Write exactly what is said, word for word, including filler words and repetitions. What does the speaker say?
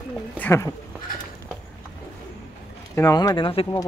Si nos vamos metiendo así como